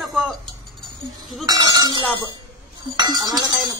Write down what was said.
नको, तुझं तुला पुण्य लाभ, आम्हाला काय नको.